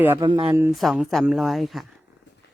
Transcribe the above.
ลือประมาณ200-300ค่ะ